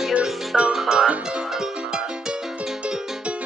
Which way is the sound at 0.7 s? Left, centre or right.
Centre.